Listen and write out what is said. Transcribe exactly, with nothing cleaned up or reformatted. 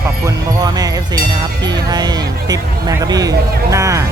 ขอบคุณพ่อพ่อแม่ FC นะครับที่ให้ทิปแมงกะบี้หน้า